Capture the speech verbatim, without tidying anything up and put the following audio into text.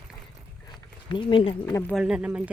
Ni, may nabuwal na naman dyan.